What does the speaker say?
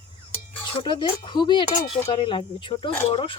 ছোটদের খুবই এটা উপকারে লাগবে, ছোট বড়।